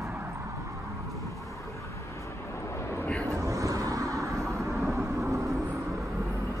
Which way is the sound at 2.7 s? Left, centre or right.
Left.